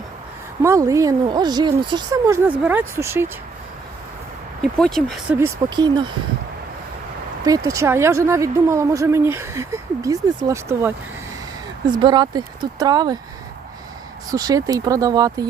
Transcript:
Малину, ожину. Це ж все можна збирати, сушити. І потім собі спокійно пити чай. Я вже навіть думала, може, мені бізнес влаштувати, збирати тут трави, сушити і продавати їх.